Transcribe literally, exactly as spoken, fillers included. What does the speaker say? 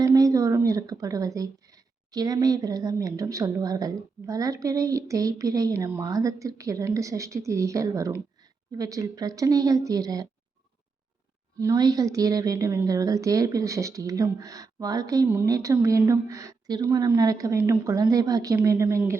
கிழமை தோறும் இருக்கப்படுவதை கிழமை விரதம் என்றும் சொல்லுவார்கள். வளர்பிறை, தேய்பிறை என மாதத்திற்கு இரண்டு சஷ்டி திதிகள் வரும். இவற்றில் பிரச்சனைகள் தீர, நோய்கள் தீர வேண்டும் என்கிறவர்கள் தேய்பிறை சஷ்டியிலும், வாழ்க்கை முன்னேற்றம் வேண்டும், திருமணம் நடக்க வேண்டும், குழந்தை பாக்கியம் வேண்டும் என்கிற.